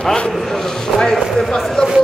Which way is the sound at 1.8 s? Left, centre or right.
Left.